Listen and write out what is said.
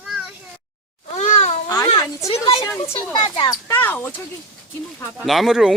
엄마, 아니, 친구, 시연이 친구. 따자. 따, 저기 이모 봐봐. 나무를.